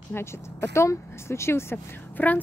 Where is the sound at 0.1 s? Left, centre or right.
Left.